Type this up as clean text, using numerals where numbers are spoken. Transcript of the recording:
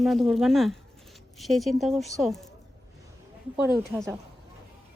তোমরা ধরবা না সেই চিন্তা করছো? উপরে উঠা যাও।